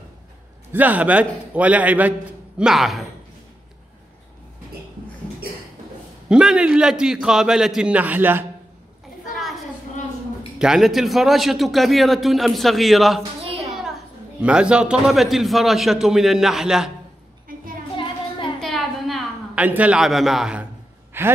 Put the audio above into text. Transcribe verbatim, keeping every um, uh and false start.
ذهبت ولعبت معها. من التي قابلت النحلة؟ الفراشة. كانت الفراشة كبيرة أم صغيرة؟ صغيرة. ماذا طلبت الفراشة من النحلة؟ أن تلعب معها. أن تلعب معها.